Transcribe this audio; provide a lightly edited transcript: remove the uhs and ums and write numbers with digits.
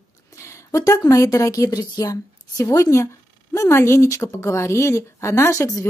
Вот так, мои дорогие друзья, сегодня мы маленечко поговорили о наших звездах.